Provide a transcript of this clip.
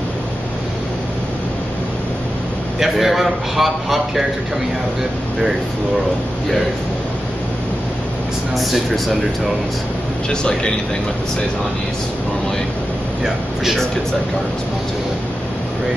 Definitely a lot of hop character coming out of it. Very floral. Very floral. It's nice. Citrus undertones. Just like anything with the Saison yeast, normally. Yeah, for sure. Gets that garden smell to it. Great.